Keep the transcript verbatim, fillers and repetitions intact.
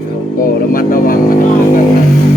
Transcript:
ก็ระมัดระวังนะครับเรื่องการ